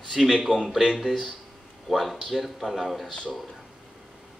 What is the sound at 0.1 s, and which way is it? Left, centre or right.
A man's voice, centre.